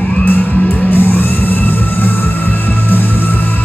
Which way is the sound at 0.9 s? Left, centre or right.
Left.